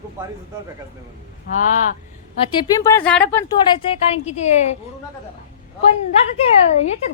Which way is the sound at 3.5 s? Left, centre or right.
Centre.